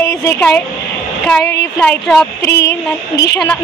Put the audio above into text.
Is a Kyrie Flytrap 3. Hindi siya na,